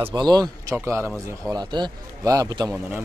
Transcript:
Balon, choklarimizning holati va bu tomondan ham.